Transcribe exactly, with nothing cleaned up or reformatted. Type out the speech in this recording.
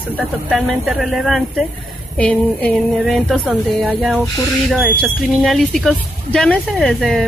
Resulta totalmente relevante en, en eventos donde haya ocurrido hechos criminalísticos, llámese desde